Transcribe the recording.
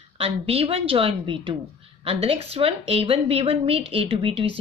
and B1 join B2. And the next one, A1 B1 meet, A2 B2 is